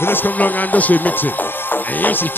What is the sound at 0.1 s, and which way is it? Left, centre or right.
Speech, left.